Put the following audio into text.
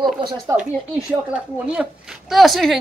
Colocou essas taubinhas, encheu aquela coluninha. Então é assim, gente.